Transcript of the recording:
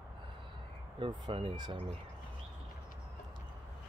You're funny, Sammy.